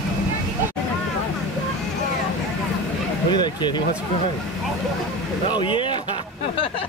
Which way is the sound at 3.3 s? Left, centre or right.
Centre.